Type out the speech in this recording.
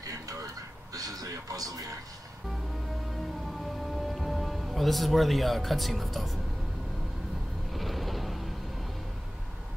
Game dark. This is a puzzle game. Oh, this is where the cutscene left off.